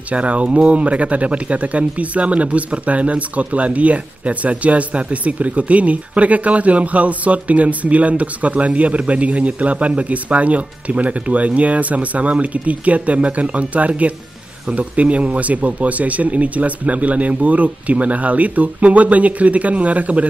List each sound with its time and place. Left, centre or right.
0.1 s speech: right